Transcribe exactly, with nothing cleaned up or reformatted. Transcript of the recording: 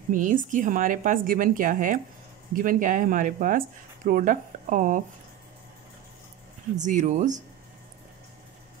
Means कि हमारे पास given क्या है, गिवन क्या है हमारे पास, product of zeros.